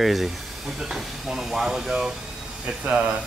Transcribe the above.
Crazy. We just one a while ago. It's a